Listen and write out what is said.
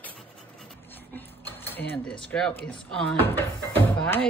And this girl is on fire.